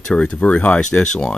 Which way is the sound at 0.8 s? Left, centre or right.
Left.